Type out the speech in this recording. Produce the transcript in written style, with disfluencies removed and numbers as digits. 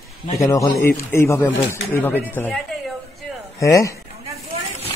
এখানে এখন এইভাবে আমরা এইভাবে দিতে লাগে। হ্যাঁ।